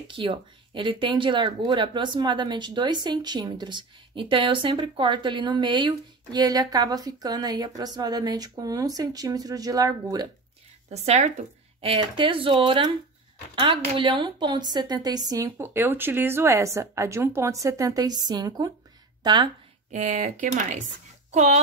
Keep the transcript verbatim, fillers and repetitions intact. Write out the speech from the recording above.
Aqui, ó, ele tem de largura aproximadamente dois centímetros. Então, eu sempre corto ali no meio e ele acaba ficando aí aproximadamente com um centímetro de largura, tá certo? É, tesoura, agulha um ponto setenta e cinco, eu utilizo essa, a de um ponto setenta e cinco, tá? É, que mais? Cola.